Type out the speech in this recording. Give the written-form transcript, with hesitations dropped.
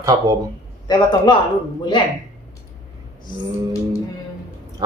ครับผม แต่ว่าต้องรอรุ่นมื้อแลง อืม